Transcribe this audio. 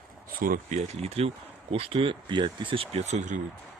45 літрів, коштує 5500 гривень.